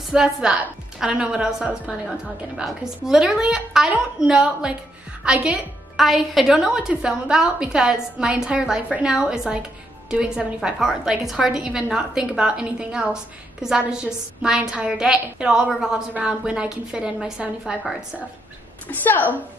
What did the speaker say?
So that's that. I don't know what else I was planning on talking about because literally I don't know, like I don't know what to film about because my entire life right now is like doing 75 hard. Like it's hard to even not think about anything else because that is just my entire day. It all revolves around when I can fit in my 75 hard stuff. So